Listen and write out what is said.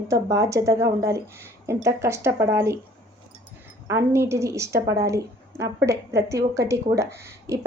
ఎంతో బాధ్యతగా ఉండాలి, ఎంత కష్టపడాలి, అన్నిటినీ ఇష్టపడాలి. అప్పుడే ప్రతి ఒక్కటి కూడా ఈ.